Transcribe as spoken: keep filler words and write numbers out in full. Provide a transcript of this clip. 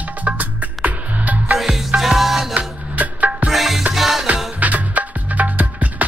Praise Jah love, praise Jah love.